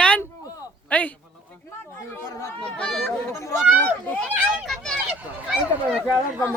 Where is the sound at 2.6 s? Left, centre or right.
Centre.